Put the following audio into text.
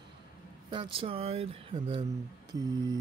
That side, and then the